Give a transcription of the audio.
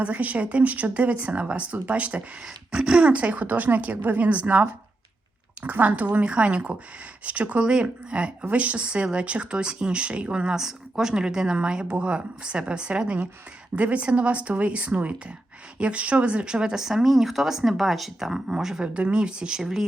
Захищає тим, що дивиться на вас. Тут, бачите, цей художник, якби він знав квантову механіку, що коли вища сила чи хтось інший, у нас кожна людина має Бога в себе всередині, дивиться на вас, то ви існуєте. Якщо ви живете самі, ніхто вас не бачить, там, може, ви в домівці чи в лісі.